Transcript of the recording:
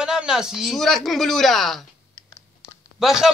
نامناسی؟ سوورەکم بلوورە. بەخەم.